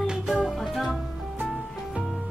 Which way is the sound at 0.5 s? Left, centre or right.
Centre.